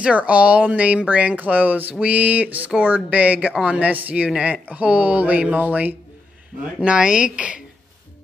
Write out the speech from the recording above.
These are all name brand clothes. We scored big on this unit. Holy moly. Nike.